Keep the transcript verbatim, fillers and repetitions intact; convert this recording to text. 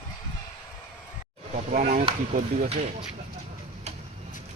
কতবা মানুষ কি কর দিবসে।